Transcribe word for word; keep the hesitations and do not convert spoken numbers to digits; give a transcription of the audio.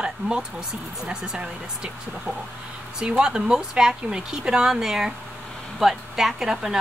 Multiple seeds necessarily to stick to the hole. So you want the most vacuum to keep it on there, but back it up enough.